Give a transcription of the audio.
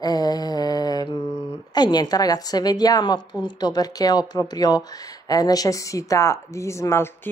E niente ragazze, vediamo appunto perché ho proprio necessità di smaltire.